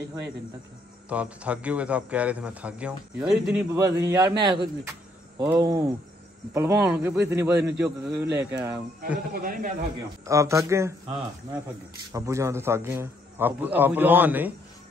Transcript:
होए दिन तक। तो आप तो थक गए हुए थे, आप कह रहे थे मैं थक गया हूँ। यार इतनी बदनी यार, मैं ओ पहलवान के भी इतनी बदनी चुक के लेके आया हूँ। तो पता नहीं, मैं थक गया हूँ। आप थक गए हैं? हाँ, मैं थक गया। अब्बू जान तो थक गए हैं। आप पहलवान नहीं?